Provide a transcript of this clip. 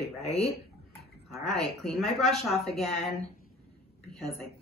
Right? All right, clean my brush off again because I